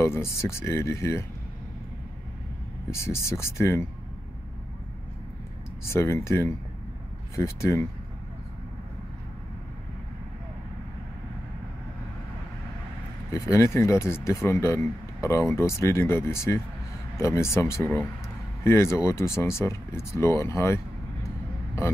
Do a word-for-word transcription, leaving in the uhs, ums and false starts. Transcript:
Thousand six eighty here. You see sixteen, seventeen, fifteen. If anything that is different than around those reading that you see, that means something wrong. Here is the O two sensor. It's low and high. And